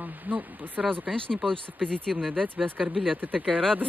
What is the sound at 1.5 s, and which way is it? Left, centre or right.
Speech, centre.